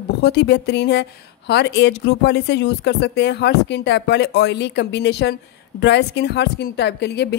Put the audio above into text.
बहुत ही बेहतरीन है। हर एज ग्रुप वाले इसे यूज़ कर सकते हैं, हर स्किन टाइप वाले, oily combination, dry skin, हर स्किन टाइप के लिए।